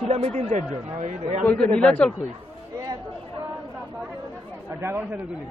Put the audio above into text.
ছিলামই তিন চারজন। কই কই নীলাচল কই? আর ড্রাগনের সাথে তুলি।